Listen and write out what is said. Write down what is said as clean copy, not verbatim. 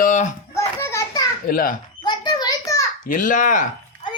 ಇಲ್ಲ. ಇಲ್ಲ.